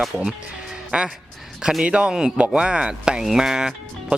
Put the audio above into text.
ครับผม อ่ะคันนี้ต้องบอกว่าแต่งมาพอ